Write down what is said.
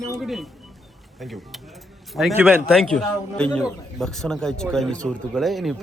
Thank you. Thank you man, thank you. കഴിഞ്ഞു, ഭക്ഷണം കഴിച്ചു കഴിഞ്ഞു സുഹൃത്തുക്കളെ. ഇനി.